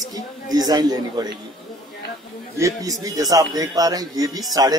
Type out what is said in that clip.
इसकी डिजाइन लेनी पड़ेगी। ये पीस भी जैसा आप देख पा रहे हैं, ये भी साढ़े